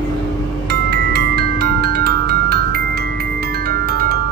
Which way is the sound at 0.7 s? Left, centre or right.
Right.